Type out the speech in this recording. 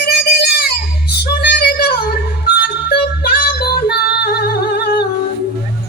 দিলে সোনার গৌর আর তো পাবো না।